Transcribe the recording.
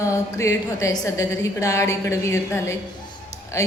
Create होत आहे सध्या तरी. इकडं आड इकडं विहीर झाले.